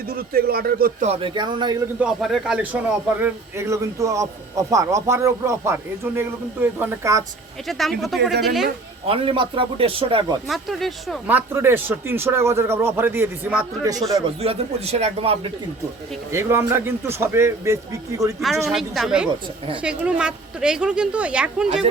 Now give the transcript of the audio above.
দূরত্ব এগুলো অর্ডার করতে হবে, কেননা এগুলো কিন্তু অফারের কালেকশন, অফারের এগুলো কিন্তু অফার, অফারের উপরে অফার। এই জন্য এগুলো কিন্তু এই ধরনের কাজ কিন্তু এটার দাম কত করে পেয়ে যাবেন। দিলেন? অনলি মাত্র আপু 150 টাকা গজ। মাত্র 150। মাত্র 150, 300 টাকা গজের কাপড় অফারে দিয়ে দিছি মাত্র 150 টাকা গজ। 2025-এর একদম আপডেট কিন্তু। এগুলো আমরা কিন্তু সবে বিক্রি করি 300 আর অনেক দামে। 350 টাকা গজ। হ্যাঁ। সেগুলো মাত্র, এগুলো কিন্তু এখন।